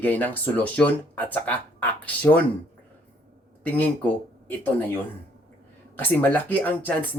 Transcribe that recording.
Ng solusyon at saka aksyon. Tingin ko, ito na yun. Kasi malaki ang chance.